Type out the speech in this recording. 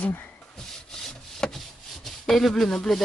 Я люблю наблюдать.